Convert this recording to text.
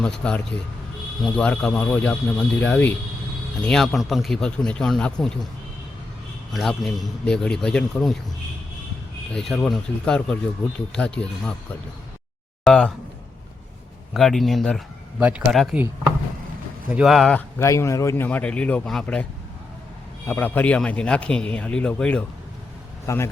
નમસ્કાર છે. હું દ્વારકામાં રોજ આપને મંદિરે આવી અને અહીંયા પણ પંખી પશુને ચણ નાખું છું અને આપને બે ઘડી ભજન કરું છું. તો એ સર્વનો સ્વીકાર કરજો. ભૂલચૂક થતી હોય તો માફ કરજો. આ ગાડીની અંદર બાચકા રાખી જો આ ગાયોને રોજના માટે લીલો પણ આપણે આપણા ફરિયામાંથી નાખીએ છીએ. અહીંયા લીલો પડ્યો સામે.